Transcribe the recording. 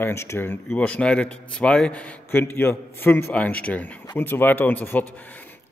Einstellen. Überschneidet 2, könnt ihr 5 einstellen und so weiter und so fort.